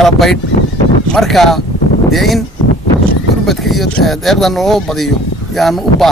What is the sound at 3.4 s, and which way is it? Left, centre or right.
Speech, centre.